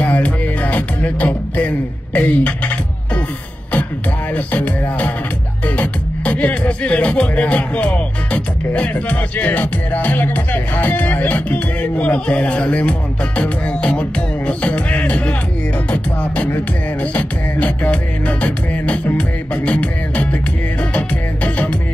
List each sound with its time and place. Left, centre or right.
0.0 s music: centre
2.1 s beatboxing: centre
4.5 s music: centre
5.8 s beatboxing: centre
13.4 s music: centre
15.9 s beatboxing: centre